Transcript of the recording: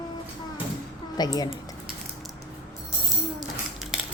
ತೆಗಿಯೋಣ.